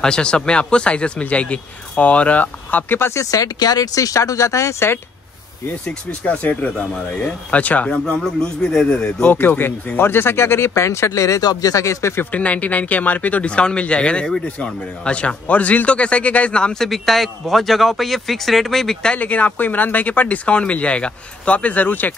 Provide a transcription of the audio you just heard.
अच्छा, सब में आपको साइजेस मिल जाएगी। और आपके पास ये सेट क्या रेट से स्टार्ट हो जाता है सेट? ये 6 पीस का सेट रहता है हमारा ये। अच्छा। फिर हम लोग लूज भी दे देते हैं। Okay okay. और जैसा कि अगर ये पैंट शर्ट ले रहे हैं तो अब जैसा कि इस पे 1599 की MRP तो डिस्काउंट मिल जाएगा ना? हेवी डिस्काउंट मिलेगा। अच्छा। और जील तो कैसा है कि गाइस नाम से बिकता है, बहुत जगहों पे ये फिक्स रेट में ही बिकता है, लेकिन आपको इमरान भाई के पास डिस्काउंट मिल जाएगा, तो आप ये जरूर चेक।